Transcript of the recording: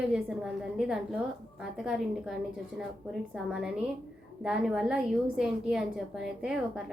చేశాను కదండి, దాంట్లో అత్తగారింటి కాడి నుంచి వచ్చిన పురిటి సామాన్ అని, దానివల్ల యూజ్ ఏంటి అని చెప్పనైతే ఒక.